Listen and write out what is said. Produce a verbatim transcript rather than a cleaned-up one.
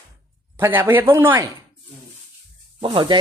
พญาไปเฮ็ดวงน้อย บ่เข้าใจ.